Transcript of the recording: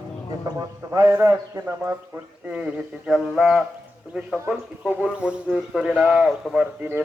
যে সমস্ত ভাইরা আজকে নামাজ পড়তে এসেছে আল্লাহ, তুমি সকলকে কবুল মঞ্জুর করে নাও তোমার দিনের।